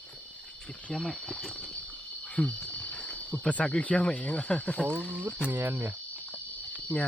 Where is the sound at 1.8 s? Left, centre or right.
Left.